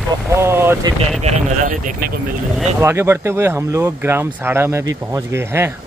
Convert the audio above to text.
बहुत ही प्यारे प्यारे नज़ारे देखने को मिल रहे हैं। अब आगे बढ़ते हुए हम लोग ग्राम साड़ा में भी पहुंच गए हैं।